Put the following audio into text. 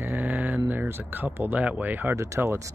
And there's a couple that way. Hard to tell, it's